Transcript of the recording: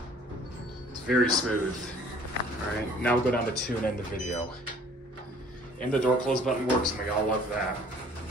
It's very smooth. All right, now we'll go down to 2 and end the video. And the door close button works, and we all love that.